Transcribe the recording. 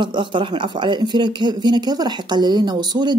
ضغط الرحم العفو على ال inferior vena cava راح يقلل لنا وصول.